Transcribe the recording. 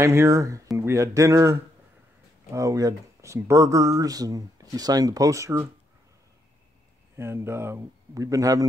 Here, and we had dinner. We had some burgers, and he signed the poster. And we've been having